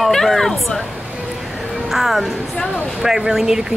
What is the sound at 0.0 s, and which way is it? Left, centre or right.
Speech, centre.